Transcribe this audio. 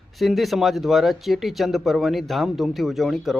સિંધી સમાજ દ્વારા ચેટીચંદ પર્વની ધામધૂમથી ઉજવણી કરવામાં.